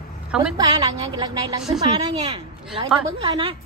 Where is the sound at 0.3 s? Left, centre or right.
Centre.